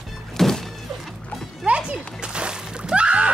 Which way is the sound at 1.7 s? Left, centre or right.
Right.